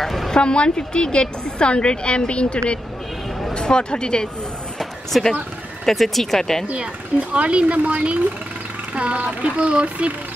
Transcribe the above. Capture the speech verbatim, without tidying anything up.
From one fifty get six hundred M B internet for thirty days. So that that's a tika then? Yeah. In the early in the morning, uh, people worship.